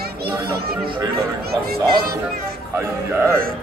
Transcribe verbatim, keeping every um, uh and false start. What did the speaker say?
Come la conoscevano in passato, Cayenne.